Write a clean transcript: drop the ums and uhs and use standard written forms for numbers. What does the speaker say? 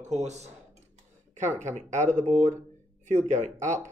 Of course, current coming out of the board, field going up.